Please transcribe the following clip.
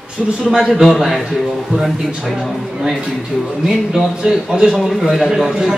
सुरु सुरुमा चाहिँ डर लागेको थियो, अब पुरानो टिम छैन, नयाँ टिम थियो। मेन डर चाहिँ अझैसम्म पनि रहिरहेको डर चाहिँ।